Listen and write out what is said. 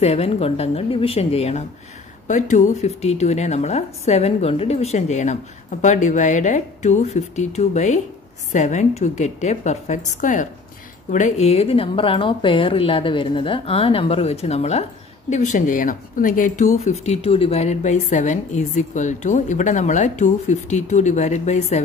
7 കൊണ്ടങ്ങ് division ചെയ്യണം. അപ്പോൾ 252-നെ നമ്മൾ 7 കൊണ്ട് ഡിവിഷൻ ചെയ്യണം. അപ്പോൾ divide 252 by 7 to get a perfect square. ഇവിടെ ഏത് നമ്പറാണോ പെയർ ഇല്ലാതെ വരുന്നത്, ആ നമ്പർ വെച്ച് നമ്മൾ ഡിവിഷൻ ചെയ്യണം. അപ്പോൾ നോക്കിയാൽ, 252 divided by 7 is equal to, ഇവിടെ നമ്മൾ 252 divided by 7.